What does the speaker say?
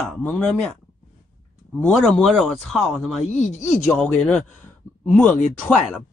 蒙着面，磨着磨着，我操他妈一脚给那磨给踹了。